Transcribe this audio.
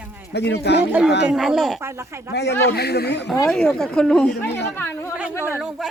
แม่ยืนตรงกลาง แม่ก็อยู่ตรงนั้นแหละ ไปแล้วใครรับ แม่อย่าหล่นแม่ยืนตรงนี้ อ๋ออยู่กับคุณลุง ไม่ระหว่างหนู ไม่หล่นลงไป